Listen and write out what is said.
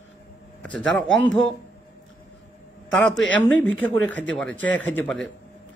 আচ্ছা, যারা অন্ধ তারা তো এমনি ভিক্ষা করে খাইতে পারে, চেয়ে খাইতে পারে।